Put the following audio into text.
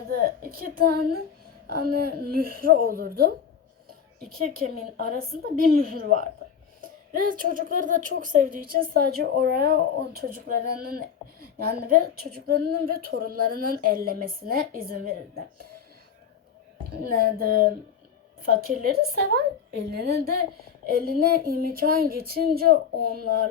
İki tane hani mührü olurdu. İki kemiğin arasında bir mühür vardı. Ve çocukları da çok sevdiği için sadece oraya o çocuklarının yani ve çocuklarının ve torunlarının ellemesine izin verirdi. Ne de fakirleri sever, eline imkan geçince onlar.